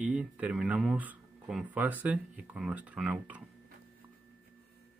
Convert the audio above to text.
Y terminamos con fase y con nuestro neutro.